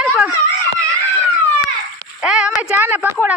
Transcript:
એ અમે ચા ને પકોડા.